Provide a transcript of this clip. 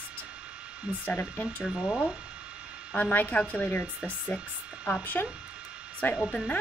instead of interval. On my calculator, it's the sixth option. So I open that.